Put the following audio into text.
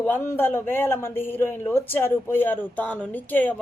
వందల వేల మంది హీరోయిన్లు వచ్చారు పోయారు. తాను నిత్య.